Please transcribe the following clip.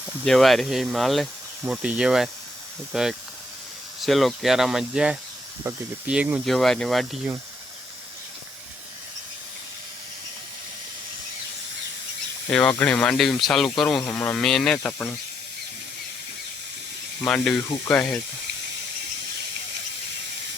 જવાર હે એમાં હાલે મોટી જવાર તો એક સેલો ક્યારામાં જ જાય, બાકી તો પીએગું જવારને વાઢ્યું. એ વાઘણે માંડવી ચાલુ કરવું હમણાં મેં નેતા પણ માંડવી હુકાય હે તો.